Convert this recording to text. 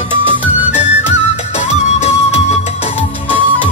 (no speech)